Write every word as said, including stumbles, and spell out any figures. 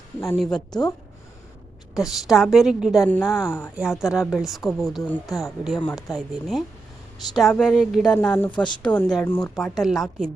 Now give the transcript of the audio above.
ನಾನಿವತ್ತು ಸ್ಟ್ರಾಬೆರಿ ಗಿಡನ ಯಾವ ಥರ ಬೆಳೆಸ್ಕೋಬೋದು ಅಂತ ವಿಡಿಯೋ ಮಾಡ್ತಾಯಿದ್ದೀನಿ. ಸ್ಟ್ರಾಬೆರಿ ಗಿಡ ನಾನು ಫಸ್ಟು ಒಂದು ಎರಡು ಮೂರು ಪಾಟಲ್ಲಿ ಹಾಕಿದ್ದೆ.